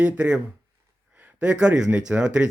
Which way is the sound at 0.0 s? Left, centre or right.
Centre.